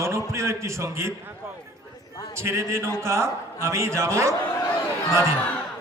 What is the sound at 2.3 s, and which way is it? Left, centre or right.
A man's voice, right.